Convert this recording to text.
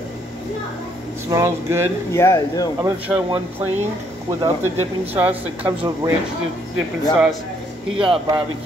Smells good. Yeah, I do. I'm gonna try one plain without the dipping sauce. It comes with ranch dipping sauce. He got barbecue.